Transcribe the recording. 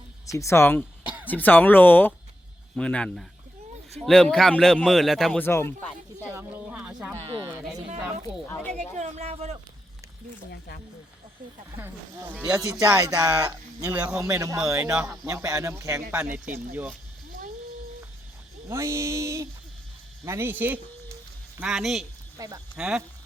12 โล มื้อนั้นน่ะ เริ่มค่ำเริ่มมืดแล้วท่านผู้ชม 12 โล เฮาเอาสามคู่เลยได้ สามคู่ ไม่ได้จะเชื่อน้ำลายบ่ลูก อยู่บ่ยังสามคู่ เดี๋ยวสิจ่าย แต่ยังเหลือของแม่น้องเหมยเนาะ ยังไปเอาน้ำแข็งปั่นไอติมอยู่ มุ้ย มานี่สิ มานี่ ไปบ่ ฮะ